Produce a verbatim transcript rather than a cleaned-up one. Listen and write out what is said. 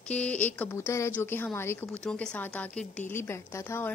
कि एक कबूतर है जो कि हमारे कबूतरों के साथ आके डेली बैठता था और।